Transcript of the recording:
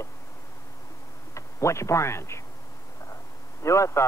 Which branch? U.S.